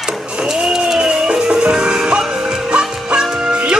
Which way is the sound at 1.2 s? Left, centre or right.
Right.